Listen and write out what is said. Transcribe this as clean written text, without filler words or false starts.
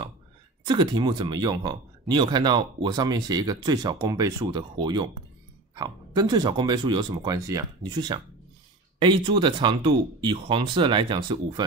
这个题目怎么用？哈，你有看到我上面写一个最小公倍数的活用？好，跟最小公倍数有什么关系啊？你去想，A 珠的长度以黄色来讲是5份。